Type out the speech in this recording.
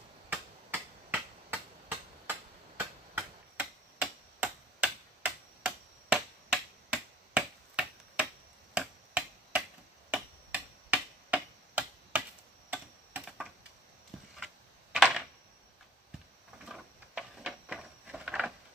(no speech)